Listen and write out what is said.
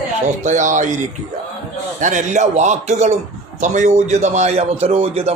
സ്വസ്ഥയായിരിക്കുക. ഞാൻ എല്ലാ വാക്കുകളും സമയോചിതമായി അവസരോചിതമായി.